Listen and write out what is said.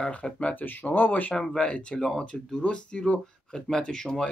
خدمت شما باشم و اطلاعات درستی رو خدمت شما.